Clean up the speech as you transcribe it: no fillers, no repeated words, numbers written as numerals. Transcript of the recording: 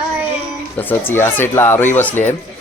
तसंच या साईडला आरोही बसली आहे.